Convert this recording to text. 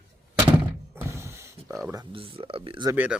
Dobra, zabieram.